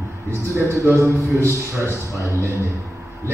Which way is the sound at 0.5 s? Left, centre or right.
Right.